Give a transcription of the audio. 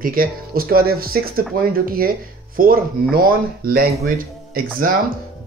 ठीक है। उसके बाद है सिक्स्थ पॉइंट जो कि है for non language exam.